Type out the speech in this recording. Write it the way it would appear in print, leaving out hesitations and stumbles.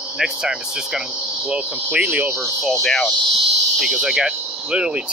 Next time it's just going to blow completely over and fall down, because I got literally